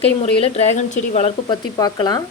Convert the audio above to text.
இயற்கை முறையில் டிராகன் செடி வளர்ப்பு பற்றி பார்க்கலாம்.